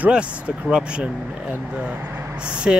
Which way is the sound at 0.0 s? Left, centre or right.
Centre.